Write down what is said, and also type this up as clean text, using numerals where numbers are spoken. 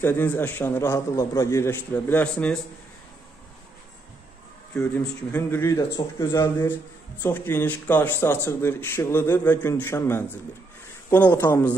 İstədiyiniz əşyanı rahatlıqla bura yerləşdirə bilərsiniz. Gördüyümüz kimi hündürlüyü də çox gözəldir. Çox geniş, qarşısı açıqdır, işıqlıdır və gün düşən mənzildir. Qonaq otağımızda.